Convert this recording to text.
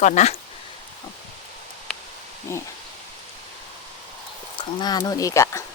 ก่อนนะ นี่ ข้างหน้านู่นอีกอะ